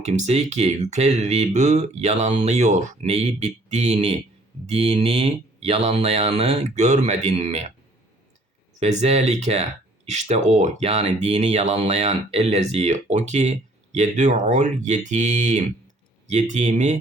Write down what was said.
Kimseyi ki yükezzibü yalanlıyor neyi biddini, dini yalanlayanı görmedin mi? Fezelike işte o yani dini yalanlayan ellezi o ki yed'ul yetim yetimi.